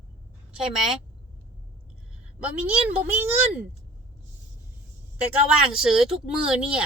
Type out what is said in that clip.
ใช่ไหม บ่มีเงิน บ่มีเงิน แต่ก็ว่างเสยทุกมื้อเนี่ย